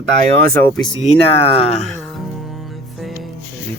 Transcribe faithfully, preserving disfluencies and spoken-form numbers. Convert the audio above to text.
Tayo sa opisina.